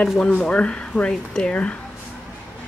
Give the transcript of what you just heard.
Add one more right there.